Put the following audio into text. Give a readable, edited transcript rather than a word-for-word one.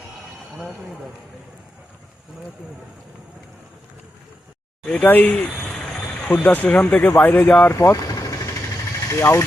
এটাই খুর্দা স্টেশন থেকে বাইরে যাওয়ার পথ। এই আউট।